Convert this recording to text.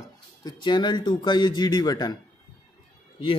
तो चैनल 2 का ये GD button ये।